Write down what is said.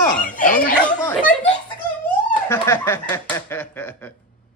That was a good fight. I basically won!